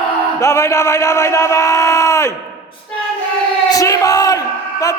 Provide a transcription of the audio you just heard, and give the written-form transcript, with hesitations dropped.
Dawaj, dawaj, dawaj, dawaj! Trzymaj!